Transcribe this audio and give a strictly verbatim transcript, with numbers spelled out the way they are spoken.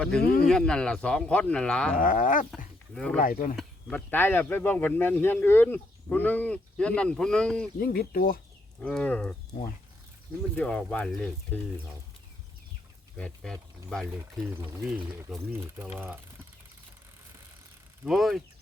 ถึงเฮียนนั่นล่ะสองคนนั่นล่ะ บาดผู้ไหลตัวน่ะ บัดตายแล้วไปเบิ่งเพิ่นแม่นเฮียนอื่น ผู้หนึงเฮียนนั่นผู้หนึง ยิงผิดตัว เออ โอ้ย นี่มันจะออกบ้านเลขที่เขาแปดแปดบ้านเลขที่มันมีก็มีแต่ว่าโอ้ย